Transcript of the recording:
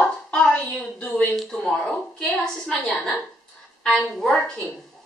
What are you doing tomorrow? ¿Qué haces mañana? I'm working.